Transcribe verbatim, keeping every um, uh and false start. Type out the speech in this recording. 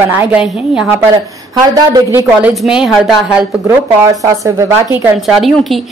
बनाए गए हैं। यहां पर हरदा डिग्री कॉलेज में हरदा हेल्प ग्रुप और स्वास्थ्य विभाग के कर्मचारियों की।